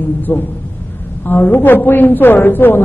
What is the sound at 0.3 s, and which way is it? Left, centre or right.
A woman's voice, left.